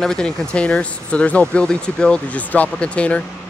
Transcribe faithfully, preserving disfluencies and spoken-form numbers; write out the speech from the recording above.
Everything in containers, so there's no building to build. You just drop a container.